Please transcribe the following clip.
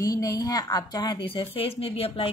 नहीं है। आप चाहें तो इसे फेस में भी अप्लाई।